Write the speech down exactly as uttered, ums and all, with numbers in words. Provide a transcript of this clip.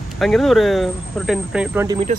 அங்கேருந்து ஒரு ஒரு ten twenty metres.